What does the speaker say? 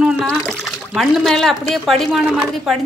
மண் மேலே அப்படியே படிமான மாதிரி.